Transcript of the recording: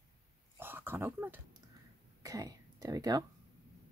Oh, I can't open it. Okay, there we go.